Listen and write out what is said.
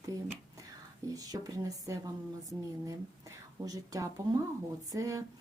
Що принесе вам зміни у життя. По магу це.